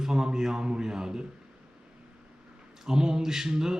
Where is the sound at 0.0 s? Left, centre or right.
Right.